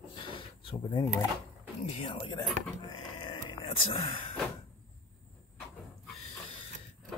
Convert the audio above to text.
So, but anyway, yeah, look at that. That's.